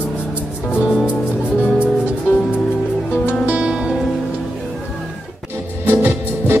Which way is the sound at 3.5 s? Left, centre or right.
Centre.